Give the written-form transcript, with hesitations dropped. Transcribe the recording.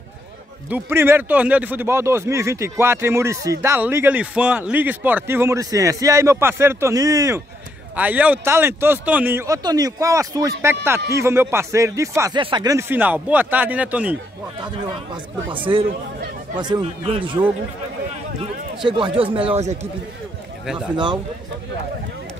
Do primeiro torneio de futebol 2024 em Murici, da Liga Lifan, Liga Esportiva Muriciense. E aí, meu parceiro Toninho? Aí é o talentoso Toninho. Ô Toninho, qual a sua expectativa, meu parceiro, de fazer essa grande final? Boa tarde, né, Toninho? Boa tarde, meu parceiro. Vai ser um grande jogo. Chegou as duas melhores equipes na final.